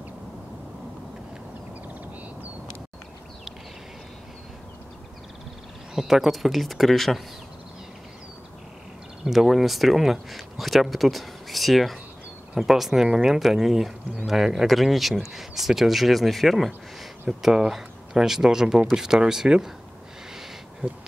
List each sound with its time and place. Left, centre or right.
5.9 s speech: centre
9.2 s speech: centre
17.3 s speech: centre
20.8 s speech: right